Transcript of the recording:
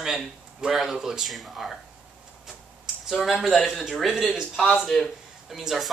Determine where our local extrema are. So remember that if the derivative is positive, that means our